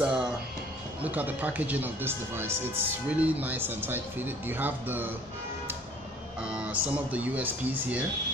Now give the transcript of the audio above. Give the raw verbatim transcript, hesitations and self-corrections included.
Uh, look at the packaging of this device. It's really nice and tight fitted. You have the uh, some of the U S Ps here.